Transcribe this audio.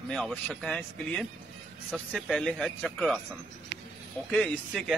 हमें आवश्यक है। इसके लिए सबसे पहले है चक्रासन। ओके, इससे क्या